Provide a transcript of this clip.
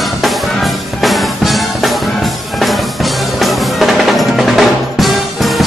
(no speech)